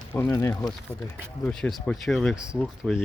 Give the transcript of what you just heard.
Пом'яни, Господи, душі спочилих слуг Твоїх.